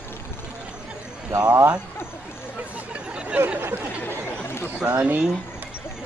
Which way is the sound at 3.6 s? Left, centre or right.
Right.